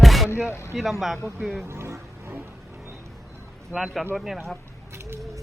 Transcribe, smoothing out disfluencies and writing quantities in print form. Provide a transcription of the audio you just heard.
ถ้าคนเยอะที่ลำบากก็คือ ลานจอดรถเนี่ยนะครับ